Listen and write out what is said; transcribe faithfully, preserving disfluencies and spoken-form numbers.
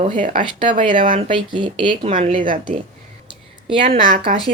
हे अष्टभैरवांपैकी एक मानले जाते. यांना काशी.